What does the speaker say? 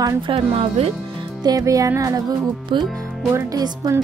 Cornflour மாவு, தேவையான அளவு உப்பு, 1 டீஸ்பூன்.